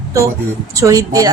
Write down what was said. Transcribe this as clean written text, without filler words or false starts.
তো শহীদদের।